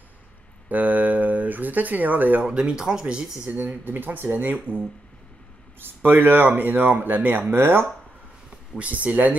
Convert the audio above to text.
Je vous ai peut-être fait une erreur d'ailleurs. 2030, je m'hésite si c'est 2030, c'est l'année où, spoiler mais énorme, la mère meurt, ou si c'est l'année.